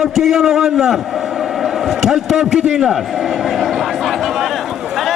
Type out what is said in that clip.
Olib kelgan og'aynilar, kalit olib ketinglar.